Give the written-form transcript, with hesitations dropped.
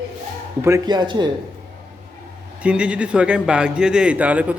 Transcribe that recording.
উপরে কি আছে? 3 দিয়ে যদি 6কে আমি ভাগ দিয়ে দেই তাহলে কত?